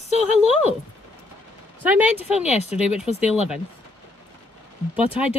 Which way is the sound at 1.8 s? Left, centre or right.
Centre.